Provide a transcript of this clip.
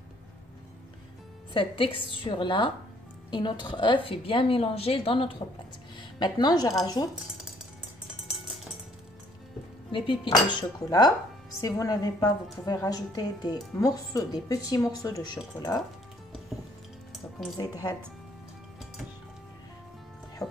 Cette texture là et notre œuf est bien mélangé dans notre pâte. Maintenant, je rajoute les pépites de chocolat. Si vous n'avez pas, vous pouvez rajouter des petits morceaux de chocolat. Donc نزيد هاد.